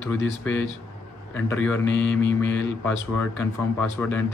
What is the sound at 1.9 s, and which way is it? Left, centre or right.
Mantra, left.